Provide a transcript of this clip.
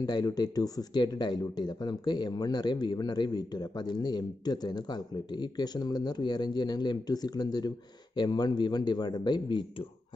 Dilute ചെയ്ത് 250 ആയിട്ട് dilute ചെയ്ത്. അപ്പോൾ നമുക്ക് M1 അറിയാം, V1 അറിയാം, V2 അറിയാം. അപ്പോൾ അതിൽ നിന്ന് M2 എത്രയെന്ന് കാൽക്കുലേറ്റ് ചെയ്യും. ഈ ഇക്വേഷൻ നമ്മളിന്ന് റീഅറേഞ്ച് ചെയ്യണമെങ്കിൽ M2 is equal എന്ത് വരും? M1 V1 divided by V2.